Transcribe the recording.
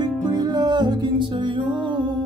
Ko'y laging sa'yo.